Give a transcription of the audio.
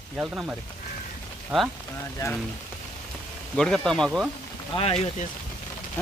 వెళ్తున్నాం మరి. గొడుగెత్తావా మాకు? అయ్యో తీసుకో.